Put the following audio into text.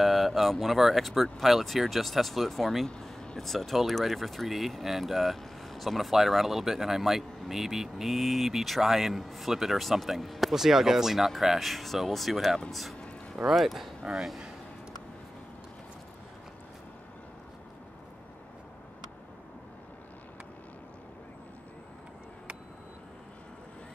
One of our expert pilots here just test flew it for me. It's totally ready for 3D, and so I'm going to fly it around a little bit, and I might maybe try and flip it or something. We'll see how it goes. Hopefully not crash. So we'll see what happens. All right. All right.